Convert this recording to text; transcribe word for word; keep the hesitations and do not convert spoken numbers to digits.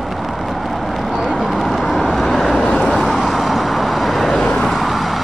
好一点。